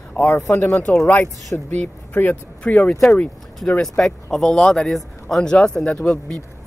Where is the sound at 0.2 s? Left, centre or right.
Centre.